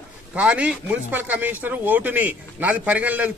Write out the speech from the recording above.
కానీ municipal commissioner ఓటుని నాది పరిగణలోకి.